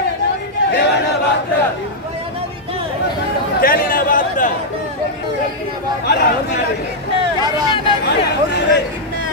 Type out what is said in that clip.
දෙවන බද්ද. කැලින බද්ද. අරන්.